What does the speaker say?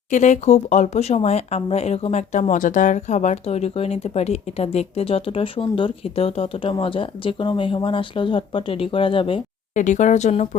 বিকেলে খুব অল্প সময়ে আমরা এরকম একটা মজাদার খাবার তৈরি করে নিতে পারি। এটা দেখতে যতটা সুন্দর, খেতেও ততটা মজা। যে কোনো মেহমান আসলেও ঝটপট রেডি করা যাবে। রেডি করার জন্য।